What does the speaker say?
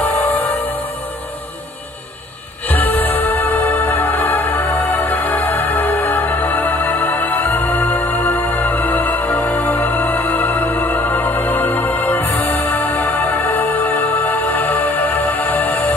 (no speech)